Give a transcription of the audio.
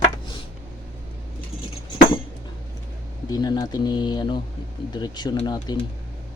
Hindi na natin diretso na natin.